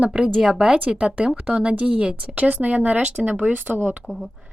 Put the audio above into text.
При діабеті та тим, хто на дієті. Чесно, я нарешті не боюсь солодкого.